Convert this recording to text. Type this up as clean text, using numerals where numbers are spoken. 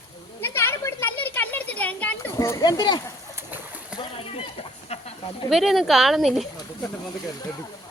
ഞാൻ താഴെ പോയിട്ട് നല്ലൊരു കല്ലെടുത്തിട്ട് ഞാൻ കണ്ടു. എന്തിനാ? ഇവരൊന്നും കാണുന്നില്ല.